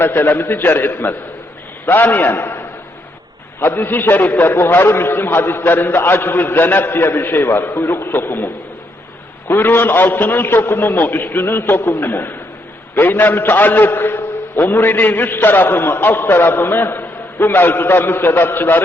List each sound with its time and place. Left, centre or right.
0.0 s a man's voice: left
9.5 s a man's voice: left